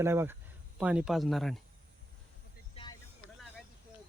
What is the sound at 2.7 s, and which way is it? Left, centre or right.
Vehicle, centre.